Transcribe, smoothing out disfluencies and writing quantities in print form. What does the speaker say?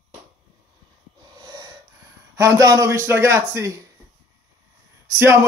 Handanovic, ragazzi, siamo